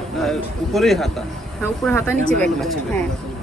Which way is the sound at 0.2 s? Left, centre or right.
Centre.